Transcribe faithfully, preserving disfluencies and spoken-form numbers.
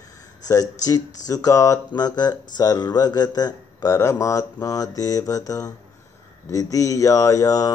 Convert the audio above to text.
सच्चित्सुखात्मक सर्वगत परमात्मा देवता। द्वितीयाया।